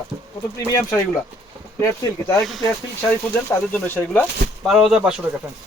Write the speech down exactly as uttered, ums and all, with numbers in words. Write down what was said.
কত প্রিমিয়াম শাড়িগুলো, crepe silk. যারা একটু ক্রেপ সিল্ক শাড়ি খুঁজেন তাদের জন্য শাড়িগুলো বারো হাজার পাঁচশো টাকা ফ্রেন্ডস।